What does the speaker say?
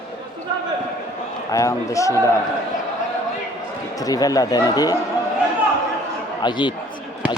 Ayağın dışıyla Trivela denedi. Agit.